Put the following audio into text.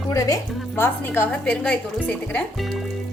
கூடவே வாசனைக்காக பெருங்காயத்தூளும் சேர்த்துக்கிறேன்.